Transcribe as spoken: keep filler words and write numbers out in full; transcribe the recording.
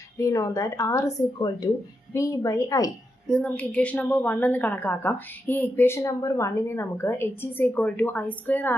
We know that R is equal to V by I. ഇത് നമുക്ക് equation number one എന്ന് കണക്കാക്കാം. ഈ ഇക്വേഷൻ നമ്പർ വണ്ണിനെ നമുക്ക് H is equal to I square.